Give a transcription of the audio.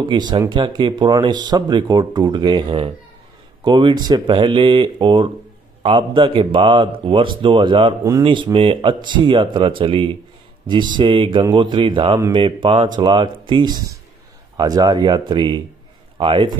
की संख्या के पुराने सब रिकॉर्ड टूट गए हैं। कोविड से पहले और आपदा के बाद वर्ष 2019 में अच्छी यात्रा चली, जिससे गंगोत्री धाम में 5,30,000 यात्री आए थे।